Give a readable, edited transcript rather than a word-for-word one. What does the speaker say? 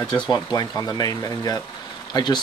I just went blank on the name, and yet I just